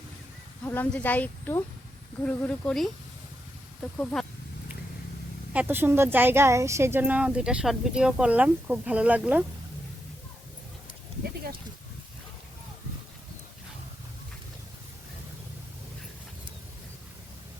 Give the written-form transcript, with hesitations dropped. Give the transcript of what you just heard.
ভাবলাম যে যাই একটু ঘুরু ঘুরু করি। তো খুব ভালো, এত সুন্দর জায়গায়, সেই জন্য দুইটা শর্ট ভিডিও করলাম, খুব ভালো লাগলো। এদিকে আসুন।